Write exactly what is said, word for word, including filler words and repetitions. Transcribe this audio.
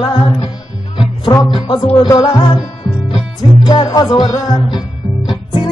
Frak az oldalán, Zwicker az orrán.